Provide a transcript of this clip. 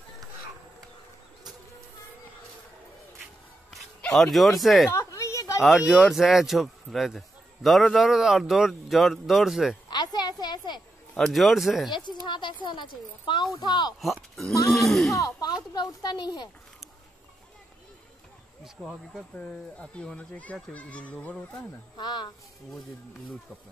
और जोर से, और जोर से, छुप रहे थे, दौड़ो दौड़ो और दौड़ जोर दौड़ से, ऐसे ऐसे ऐसे, और जोर से। ये चीज हाथ ऐसे होना चाहिए। पाँव उठाओ, पाँव उठाओ, पाँव तो उठता नहीं है। इसको हकीकत आप ये होना चाहिए, क्या चाहिए, जो लोअर होता है ना, हाँ, वो जो लूज कपड़ा।